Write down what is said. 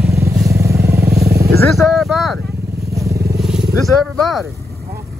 Is this everybody? This everybody?